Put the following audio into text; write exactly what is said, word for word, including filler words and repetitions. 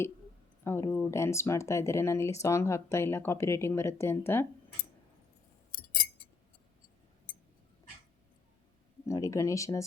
ಅವರು ಡ್ಯಾನ್ಸ್ ಮಾಡ್ತಾ ಇದ್ದಾರೆ. ನಾನಿಲ್ಲಿ ಸಾಂಗ್ ಹಾಕ್ತಾ ಇಲ್ಲ, ಕಾಪಿ ರೈಟಿಂಗ್ ಬರುತ್ತೆ ಅಂತ. ನೋಡಿ, ಗಣೇಶನ.